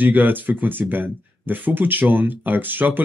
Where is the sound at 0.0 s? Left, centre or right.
Right.